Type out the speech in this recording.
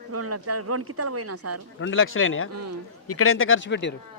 2 లక్షలు, 2 కిత్తలు పోయినా సార్. 2 లక్షలైనాయా? ఇక్కడ ఎంత ఖర్చు పెట్టారు?